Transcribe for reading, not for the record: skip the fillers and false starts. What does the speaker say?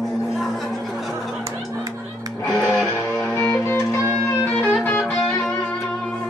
(no speech)